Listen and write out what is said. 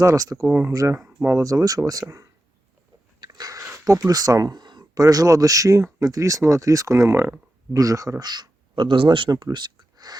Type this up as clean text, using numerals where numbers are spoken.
Зараз такого вже мало залишилося. По плюсам. Пережила дощі, не тріснула, тріску немає. Дуже хорошо. Однозначно плюсик.